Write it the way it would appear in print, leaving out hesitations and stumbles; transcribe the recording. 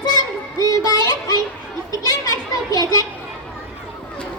Bayrak İstiklal Marşı'nı okuyacak.